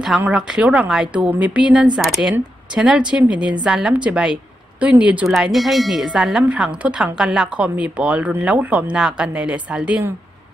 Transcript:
Thang rak thlir rak ngaitu mipi nan zaten Channel Chin hmin in zanlam cibai. Tuini July ni 12 zanlam hrang thuthang kan lakkhawmmi pawl run lo hlawmnak kan nei leh sal ding.